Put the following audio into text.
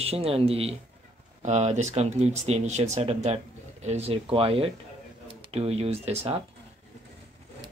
And this completes the initial setup that is required to use this app.